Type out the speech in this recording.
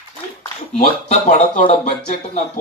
மொத்த படத்தோட பட்ஜெட் நான்.